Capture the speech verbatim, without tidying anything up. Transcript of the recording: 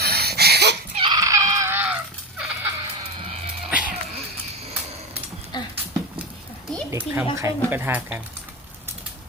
เด็กทำไข่นกกระทากัน